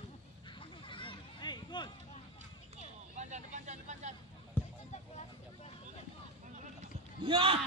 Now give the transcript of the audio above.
Ya.